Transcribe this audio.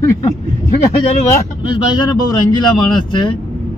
શું કહેવાય ચાલુ? વાહ, રમેશભાઈ છે ને બહુ રંગીલા માણસ છે.